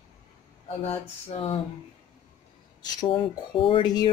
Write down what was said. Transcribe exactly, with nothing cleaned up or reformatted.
I got some strong cord here.